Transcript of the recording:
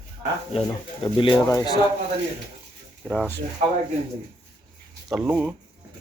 Yan o, gabili na tayo sa piraso. Talong, oh.